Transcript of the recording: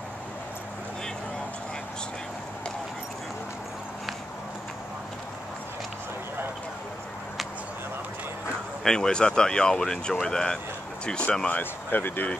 Anyways, I thought y'all would enjoy that. The two semis, heavy duty.